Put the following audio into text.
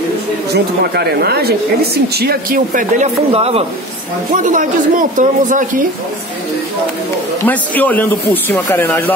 Junto com a carenagem, ele sentia que o pé dele afundava. Quando nós desmontamos aqui... Mas e olhando por cima a carenagem, dá